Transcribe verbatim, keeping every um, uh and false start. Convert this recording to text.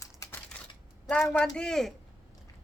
รางวัลที่